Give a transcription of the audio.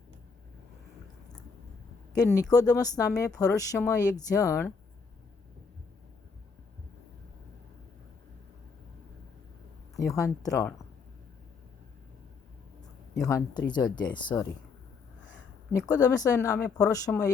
કે નિકોદમસ નામે ફરોશીમાં એક જણ, યોહાન 3, યોહાન ત્રીજો અધ્યાય, સોરી, નિકોદમસ નામે ફરોશીમાં.